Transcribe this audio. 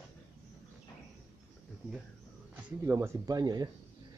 Ya. Di sini juga masih banyak ya.